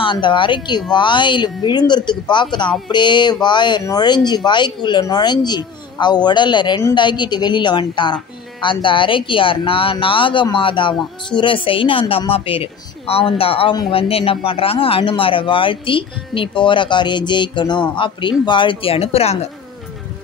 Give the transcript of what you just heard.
அந்த அரக்கி வாயில் விழுங்குறதுக்கு பார்க்குதான். அப்படியே வாயை நுழைஞ்சி வாய்க்குள்ளே நுழைஞ்சி அவ உடலை ரெண்டாக்கிட்டு வெளியில் வந்துட்டாராம். அந்த அரக்கி யாருன்னா நாகமாதாவாம், சுரசைன்னு அந்த அம்மா பேர். அவங்க வந்து என்ன பண்ணுறாங்க, அனுமாரை வாழ்த்தி நீ போகிற காரியம் ஜெயிக்கணும் அப்படின்னு வாழ்த்தி அனுப்புகிறாங்க.